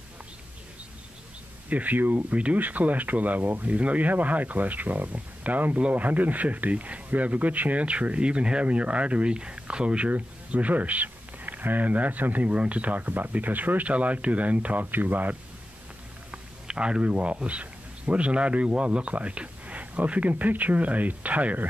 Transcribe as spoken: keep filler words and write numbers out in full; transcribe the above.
If you reduce cholesterol level, even though you have a high cholesterol level, down below a hundred fifty, you have a good chance for even having your artery closure reverse. And that's something we're going to talk about, because first I'd like to then talk to you about artery walls. What does an artery wall look like? Well, if you can picture a tire.